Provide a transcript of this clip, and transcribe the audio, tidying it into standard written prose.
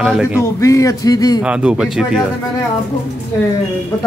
लगे। धूप भी अच्छी थी। हाँ, धूप अच्छी थी। मैंने आपको।